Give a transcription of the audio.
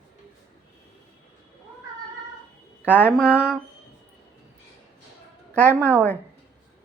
काय माव, काय माव आहे?